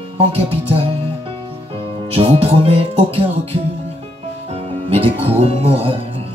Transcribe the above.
En capitale, je vous promets aucun recul, mais des coups au moral.